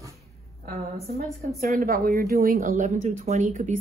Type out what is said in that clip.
Somebody's concerned about what you're doing. 11 through 20 could be